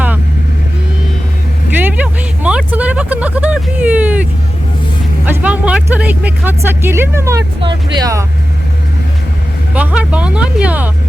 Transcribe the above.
Görebiliyor musun? Martılara bakın ne kadar büyük. Acaba martılara ekmek atsak gelir mi martılar buraya? Bahar, Banu ya.